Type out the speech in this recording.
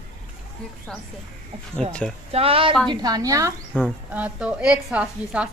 एक सास है। अच्छा। चार जिठानियाँ। हाँ। तो एक सास, ये सास।